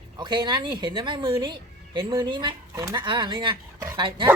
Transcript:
โอเคนะนี่เห็นไหมมือนี้ เห็นมือนี้ไหมเห็นนะนี่นะใส่นะ